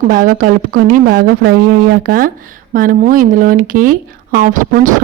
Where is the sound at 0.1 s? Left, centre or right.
Right.